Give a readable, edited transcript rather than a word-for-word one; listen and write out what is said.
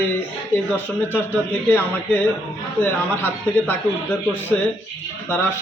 এই ধর্ষণের চেষ্টা থেকে আমাকে আমার হাত থেকে তাকে উদ্ধার করছে তারা।